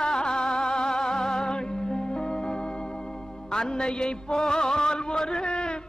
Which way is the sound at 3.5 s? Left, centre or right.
Left.